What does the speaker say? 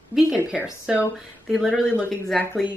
vegan pair. So they literally look exactly